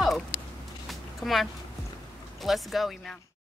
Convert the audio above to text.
Come on. Let's go, Email.